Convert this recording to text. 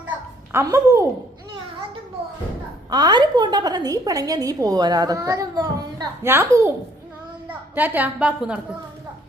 അമ്മ പോവും. ആരും പോണ്ട പറഞ്ഞ നീ പിണങ്ങിയാ നീ പോവാ. അതൊക്കെ ഞാൻ പോവും. ടാറ്റാ, ബാക്കു നടക്ക്.